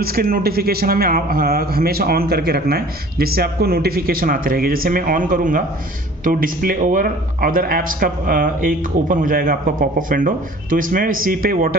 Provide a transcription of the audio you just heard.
Screen notification हमें हमेशा on करके रखना है, जिससे आपको नोटिफिकेशन आते रहेगी। जैसे मैं ऑन करूंगा तो display over other apps का एक ओपन हो जाएगा आपका पॉपअप विंडो। तो इसमें सी पे वाटर।